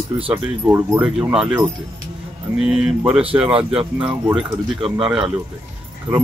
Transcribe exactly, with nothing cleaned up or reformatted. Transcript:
विक्रीसाठी घोड घोडे घेऊन आले होते आणि बरेचसे राज्यातनं घोडे खरेदी करणारे आले होते. खरं.